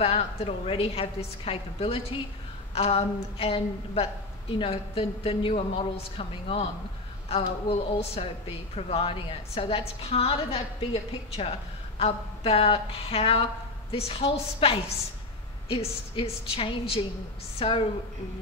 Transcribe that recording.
About that already have this capability, but you know, the newer models coming on will also be providing it. So that's part of that bigger picture about how this whole space is changing so